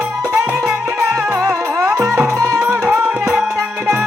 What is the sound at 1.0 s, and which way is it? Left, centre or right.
Music, right.